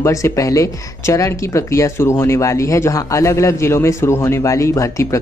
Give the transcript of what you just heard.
से पहले चरण की प्रक्रिया शुरू होने वाली है, जहां अलग अलग जिलों में शुरू होने वाली भर्ती।